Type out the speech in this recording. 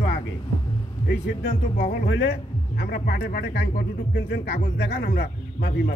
আগে। এই সিদ্ধান্ত বহল হইলে আমরা পাটে পাটে কাইন কতটুকু কিনছেন কাগজ দেখান, আমরা মাফি।